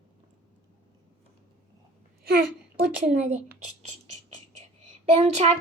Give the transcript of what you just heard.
Heh, uçun hadi. Çü, çü, çü, çü, çü. Ben uçar.